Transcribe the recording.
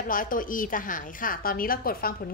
บร้อยตัว E จะหายค่ะ ตอนนี้เรากดฟังผล